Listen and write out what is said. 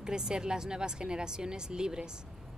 Crecer las nuevas generaciones libres.